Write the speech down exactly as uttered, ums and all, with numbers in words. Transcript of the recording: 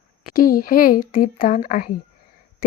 की हे दीपदान आहे.